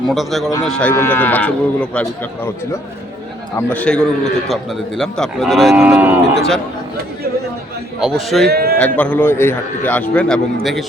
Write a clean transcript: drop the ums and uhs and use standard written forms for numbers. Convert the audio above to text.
মোটা তাজা করানো সাহিওয়াল জাতের বাছুর গরুগুলো প্রায় বিক্রয় করা হচ্ছিল। আমরা সেই গরুগুলো তথ্য আপনাদের দিলাম। তো আপনারা যারা এই ধরনের গরু কিনতে চান, অবশ্যই একবার হলো এই হাটটিতে আসবেন এবং দেখে।